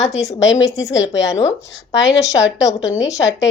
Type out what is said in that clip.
భయం వేసి తీసుకెళ్ళిపోయాను. పైన షర్ట్ ఒకటి ఉంది, షర్ట్.